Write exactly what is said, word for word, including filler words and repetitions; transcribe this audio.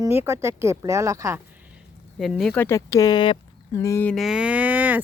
นี้ก็จะเก็บแล้วล่ะค่ะ เย็นนี้ก็จะเก็บนี่แน่